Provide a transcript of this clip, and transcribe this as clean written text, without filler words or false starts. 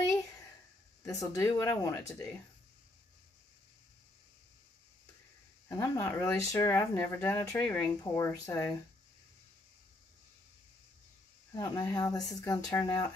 This will do what I want it to do. And I'm not really sure. I've never done a tree ring pour, so I don't know how this is going to turn out.